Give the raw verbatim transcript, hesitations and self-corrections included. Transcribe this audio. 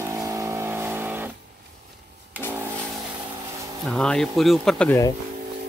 हाँ, ये पूरी ऊपर तक जाए।